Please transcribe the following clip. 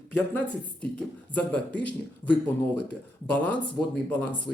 15 стіків за 2 тижні ви поновите баланс, водний баланс.